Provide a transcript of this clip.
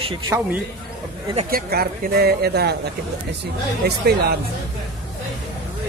Chique, Xiaomi. Ele aqui é caro, porque ele é espelhado.